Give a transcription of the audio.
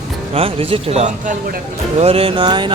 రిజెక్టెడా? ఓరే నాయన.